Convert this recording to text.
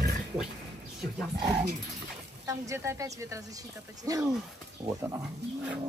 Ой, все, я встаю. Там где-то опять ветрозащита потеряла. Вот она.